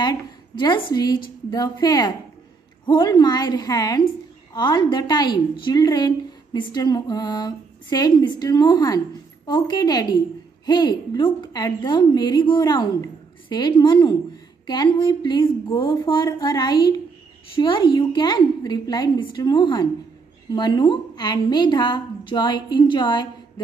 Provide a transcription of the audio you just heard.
Had just reached the fair. "Hold my hands all the time, children," said Mr. Mohan. "Okay, Daddy." "Hey, look at the merry-go-round," said Manu. "Can we please go for a ride?" "Sure you can," replied Mr. Mohan. Manu and Medha enjoy the